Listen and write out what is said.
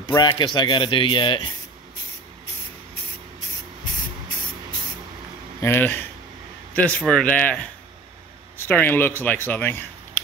Brackets I gotta do yet. And this for that starting to looks like something.